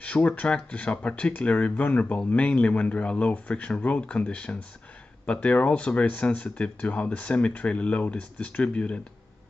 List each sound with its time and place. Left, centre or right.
0.0 s speech: left